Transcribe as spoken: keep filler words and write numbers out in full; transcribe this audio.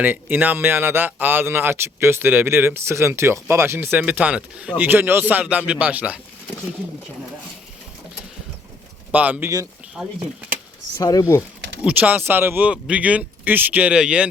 Hani inanmayana da ağzını açıp gösterebilirim. Sıkıntı yok. Baba şimdi sen bir tanıt. İlk önce o sarıdan bir başla. Çekil bir kenara. Bakın bir gün Alicim. Sarı bu. Uçan sarı bu. Bir gün üç kere yen.